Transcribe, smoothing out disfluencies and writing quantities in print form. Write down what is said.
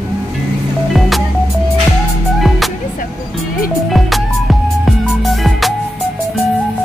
Bisa ko.